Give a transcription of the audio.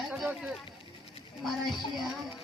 Marashiya.